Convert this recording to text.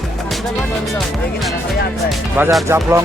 বাজার জাফলং।